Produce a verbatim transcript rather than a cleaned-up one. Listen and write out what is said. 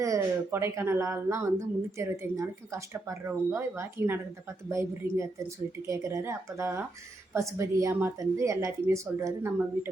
கொடைக்கானல் ஆள்லாம் வந்து முந்நூற்றி அறுபத்தஞ்சு நாளைக்கும் கஷ்டப்படுறவங்க வாக்கிங் நடக்கிறத பார்த்து பயப்படுறீங்க அத்தைன்னு சொல்லிட்டு கேட்குறாரு. அப்போ தான் பசுபதி ஏமாத்துனது எல்லாத்தையுமே சொல்கிறாரு. நம்ம வீட்டை.